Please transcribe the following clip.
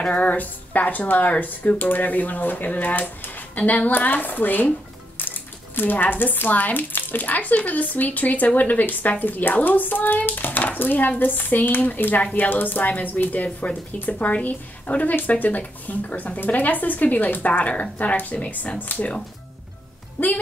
Or spatula or scoop or whatever you want to look at it as. And then lastly, we have the slime, which actually for the sweet treats, I wouldn't have expected yellow slime. So we have the same exact yellow slime as we did for the pizza party. I would have expected like pink or something, but I guess this could be like batter. That actually makes sense too. Leave